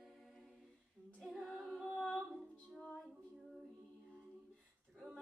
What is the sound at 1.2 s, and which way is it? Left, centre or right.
Female singing, centre.